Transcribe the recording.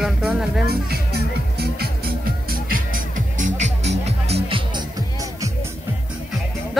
Don Ronald, vemos.